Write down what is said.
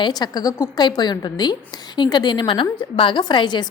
చక్కగా కుక్ అయిపోయి ఉంటుంది. ఇంకా దీన్ని మనం బాగా ఫ్రై.